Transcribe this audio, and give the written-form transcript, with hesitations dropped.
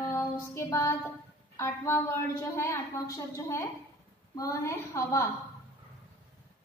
उसके बाद आठवां वर्ड जो है, आठवां अक्षर जो है वह है हवा।